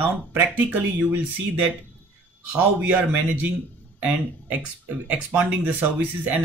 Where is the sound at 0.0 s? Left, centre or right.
Right.